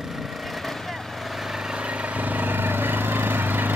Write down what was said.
(no speech)